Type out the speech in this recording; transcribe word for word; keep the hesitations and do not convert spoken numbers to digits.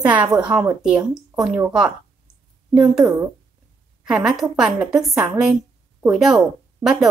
Gia vội ho một tiếng, ôn nhu gọi. Nương tử. Hai mắt Thúc Văn lập tức sáng lên, cúi đầu, bắt đầu.